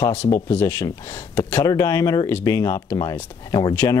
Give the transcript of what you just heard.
Possible position. The cutter diameter is being optimized, and we're generating.